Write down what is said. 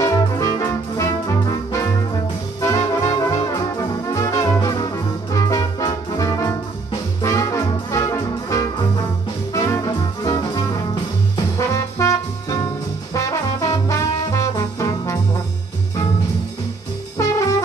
(no speech)